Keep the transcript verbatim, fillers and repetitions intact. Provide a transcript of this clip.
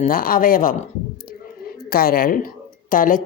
അവയവം? കരൾ, തല.